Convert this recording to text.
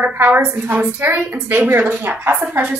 Powers and Thomas Terry, and today we are looking at passive pressure.